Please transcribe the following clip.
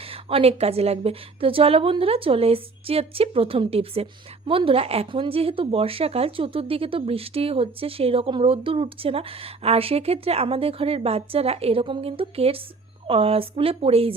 অনেক কাজে লাগবে। তো চলো বন্ধুরা, চলে এসেছি যাচ্ছি প্রথম টিপসে। বন্ধুরা, এখন যেহেতু বর্ষাকাল, চতুর্দিকে তো বৃষ্টি হচ্ছে, সেই রকম রোদ্দুর উঠছে না, আর সেক্ষেত্রে আমাদের ঘরের বাচ্চারা এরকম কিন্তু কেটস স্কুলে পড়েই।